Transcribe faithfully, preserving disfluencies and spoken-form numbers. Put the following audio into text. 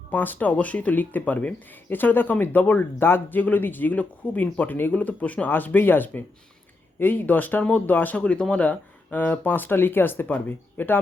পাঁচটা অবশ্যই তো লিখতে পারবে। এছাড়া দেখো, আমি ডবল দাগ যেগুলো দিচ্ছি, যেগুলো খুব ইম্পর্টেন্ট, এগুলো তো প্রশ্ন আসবেই আসবে। এই দশটার মধ্যে আশা করি তোমরা পাঁচটা লিখে আসতে পারবে। এটা।